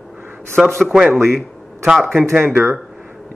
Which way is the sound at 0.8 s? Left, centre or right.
Centre.